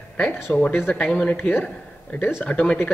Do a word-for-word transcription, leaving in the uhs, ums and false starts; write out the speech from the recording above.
Right? So what is the time unit here? It is automatically.